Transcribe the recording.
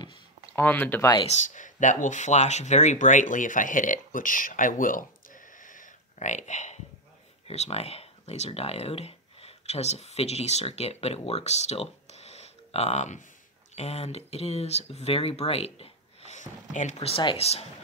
on the device that will flash very brightly if I hit it, which I will. Right, here's my laser diode, which has a fidgety circuit, but it works still. And it is very bright and precise.